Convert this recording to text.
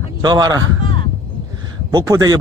저거 봐라. 목포대교.